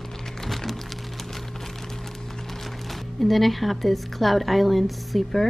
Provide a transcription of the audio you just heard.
And then I have this Cloud Island sleeper.